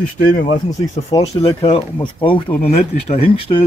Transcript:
Systeme, was man sich so vorstellen kann, ob man es braucht oder nicht, ist dahingestellt.